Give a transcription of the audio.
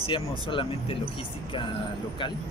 Hacíamos solamente logística local.